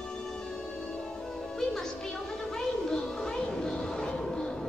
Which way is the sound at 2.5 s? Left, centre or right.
Centre.